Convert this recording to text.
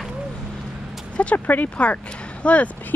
Such a pretty park. Look at this.